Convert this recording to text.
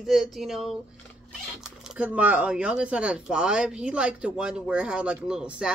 It, you know, because my youngest son at 5, he liked the one where it had like a little.